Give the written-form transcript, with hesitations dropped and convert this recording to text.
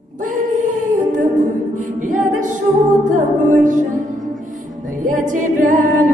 Болею тобой, я дышу тобой, жаль, но я тебя.